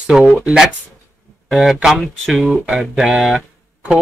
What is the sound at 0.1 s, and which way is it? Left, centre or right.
Speech, centre.